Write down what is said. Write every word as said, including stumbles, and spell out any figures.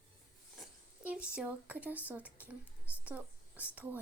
И все, красотки. Сто... Стой.